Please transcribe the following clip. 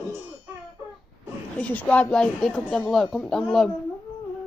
Please subscribe, like, comment down below. Comment down below.